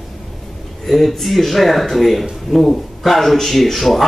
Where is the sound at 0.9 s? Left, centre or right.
Centre.